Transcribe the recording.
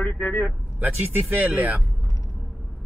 La cistifellea.